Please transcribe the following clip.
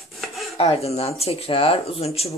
Ardından tekrar uzun çubuk.